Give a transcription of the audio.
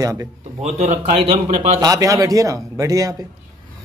यहाँ पे। तो वो तो रखा ही तो हम अपने पास। आप यहाँ बैठिए ना, बैठिए यहाँ पे।